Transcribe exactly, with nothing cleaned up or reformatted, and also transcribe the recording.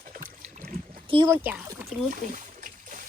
ถือบ่จ้าสิงุบไป